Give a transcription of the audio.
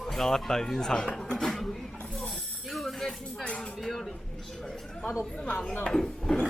나왔다, 인상. 이거 근데 진짜 이건 real이. 맛 없으면 안 나와.